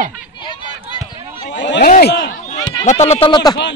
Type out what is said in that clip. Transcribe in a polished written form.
Hey! Lata, lata, lata.